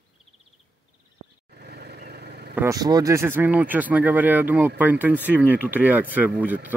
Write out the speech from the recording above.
Прошло 10 минут, честно говоря, я думал, поинтенсивнее тут реакция будет.